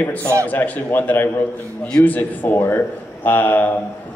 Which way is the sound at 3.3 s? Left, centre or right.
Left.